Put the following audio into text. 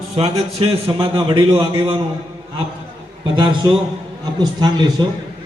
સ્વાગત છે. સમાજના વડીલો, આગેવાનો, આપ પધારશો, આપનું સ્થાન લેશો.